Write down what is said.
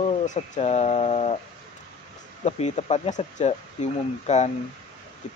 Sejak, lebih tepatnya sejak diumumkan.